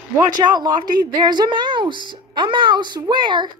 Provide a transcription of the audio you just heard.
Watch out, Lofty, there's a mouse. A mouse, where?